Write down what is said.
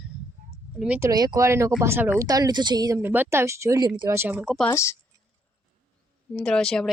અને મિત્રો, એક વાળીનો કપાસ આપણે ઉતારી લીધો છે, એ તમને બતાવીશ. જોઈ લો મિત્રો, આ છે આપણો કપાસ. મિત્રો, છે આપણે.